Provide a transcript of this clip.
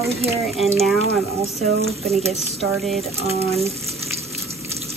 Over here, and now I'm also gonna get started on